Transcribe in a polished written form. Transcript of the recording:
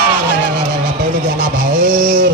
बैल गेला बाहेर.